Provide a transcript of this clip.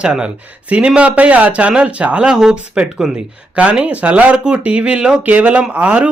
Channel. సినిమాపై ఆ channel చాలా హోప్స్ పెట్టుకుంది. కానీ సలార్కు టీవీలో కేవలం 6.